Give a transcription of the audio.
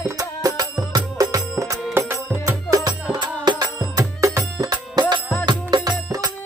কথা শুনলে তুমি।